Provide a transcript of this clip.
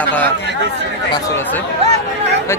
সাদা বাছুর আছে। ভাই।